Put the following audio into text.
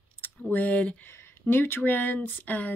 with nutrients and